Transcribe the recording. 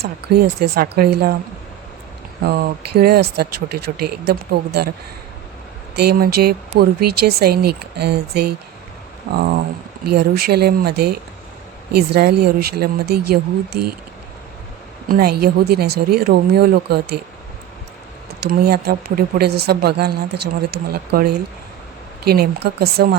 साखळी असते, साखळीला खिळे असतात छोटे छोटे, एकदम टोकदार. ते म्हणजे पूर्वीचे सैनिक जे यरुशलेममध्ये, इस्रायल यरुशलेममध्ये यहुदी नाही, सॉरी, रोमिओ लोक होते. तुम्ही आता पुढे पुढे जसं बघाल ना, त्याच्यामध्ये तुम्हाला कळेल की नेमकं कसं.